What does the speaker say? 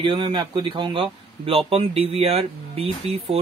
Video में मैं आपको दिखाऊंगा ब्लॉपंक्ट DVR BP4।